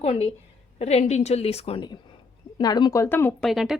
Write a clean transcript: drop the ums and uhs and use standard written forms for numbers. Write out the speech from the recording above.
2 ఇంచులు తీసుకోండి. నడుము కొలత 30 కంటే.